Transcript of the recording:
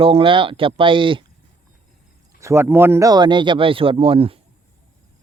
ลงแล้วจะไป สวดมนต์เด้อวันนี้จะไปสวดมนต์